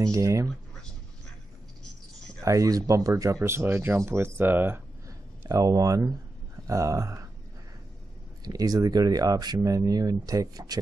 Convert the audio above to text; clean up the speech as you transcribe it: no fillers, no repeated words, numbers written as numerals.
In game, I use bumper jumper, so I jump with L1. I can easily go to the option menu and check